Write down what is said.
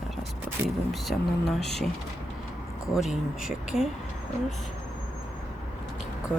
Зараз подивимося на наші корінчики. Ось.